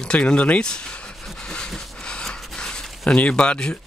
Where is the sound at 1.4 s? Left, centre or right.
Centre.